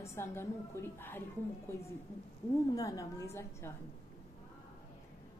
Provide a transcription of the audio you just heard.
Ugasanga ni ukuri hariho umukozi w'umwana mwiza cyane.